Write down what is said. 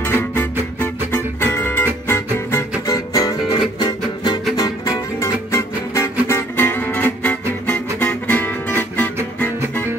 (no speech)